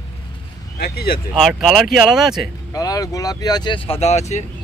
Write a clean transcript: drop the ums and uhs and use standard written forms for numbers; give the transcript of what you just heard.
একই জাতের। আর কালার কি আলাদা আছে? কালার গোলাপি আছে, সাদা আছে।